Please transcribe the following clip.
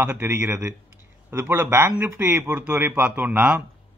தெரிகிறது. அதுபோல் பேங்க் நிஃப்டியை பொறுத்தவரை பார்த்தோம்னா